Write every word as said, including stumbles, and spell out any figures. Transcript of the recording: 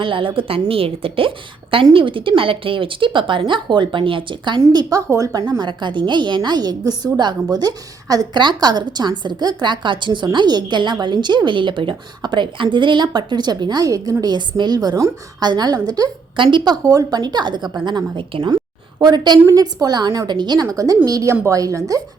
அளவுக்கு தண்ணி எடுத்துட்டு, தண்ணி ஊற்றிட்டு மேலே ட்ரே வச்சுட்டு இப்போ பாருங்கள், ஹோல்ட் பண்ணியாச்சு. கண்டிப்பாக ஹோல்ட் பண்ண மறக்காதீங்க. ஏன்னா எக்கு சூடாகும்போது அது கிராக் ஆகிறதுக்கு சான்ஸ் இருக்குது. கிராக் ஆச்சுன்னு சொன்னால் எக்கெல்லாம் வலிஞ்சு வெளியில் போயிடும். அப்புறம் அந்த இதுலெல்லாம் பட்டுடுச்சு அப்படின்னா எக்குனுடைய ஸ்மெல் வரும். அதனால் வந்துட்டு கண்டிப்பாக ஹோல்ட் பண்ணிவிட்டு அதுக்கப்புறம் தான் நம்ம வைக்கணும். ஒரு டென் மினிட்ஸ் போல் ஆன உடனேயே நமக்கு வந்து மீடியம் பாயில் வந்து.